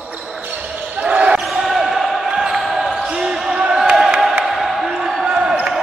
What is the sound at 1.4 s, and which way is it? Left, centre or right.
Basketball bounce, centre.